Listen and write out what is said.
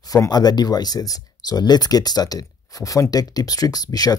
from other devices. So let's get started. For phone tech tips tricks, be sure